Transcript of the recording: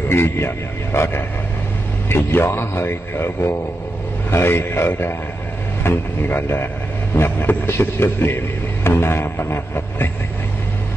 Ghi nhận rõ ràng. Thì gió hơi thở vô, hơi thở ra, anh gọi là nhập tức sức tức niệm Anapanasati.